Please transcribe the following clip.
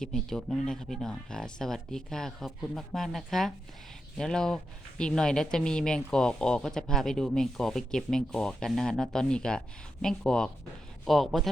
ลิปให้จบนั่นนะคะพี่น้องค่ะ สวัสดีค่ะ ขอบคุณมากๆนะคะ เดี๋ยวเราอีกหน่อยเดี๋ยวจะมีแมงกอกออกก็จะพาไปดูแมงกอกไปเก็บแมงกอกกันนะคะเนาะตอนนี้ก็แมงกอก ออกบ่ทัน